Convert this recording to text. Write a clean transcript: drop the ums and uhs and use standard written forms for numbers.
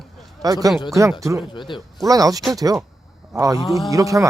아, 그냥 처리해줘야 됩니다. 처리해줘야 돼요. 골라인 아웃 시켜도 돼요. 아, 이렇게 하면.